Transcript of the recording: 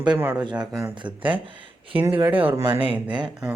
ಮಾಡೋ ಜಾಗ ಅನ್ಸುತ್ತೆ. ಹಿಂದ್ಗಡೆ ಅವ್ರ ಮನೆ ಇದೆ.